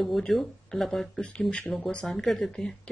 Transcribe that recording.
तो वो जो अल्लाह पाक उसकी मुश्किलों को आसान कर देते हैं।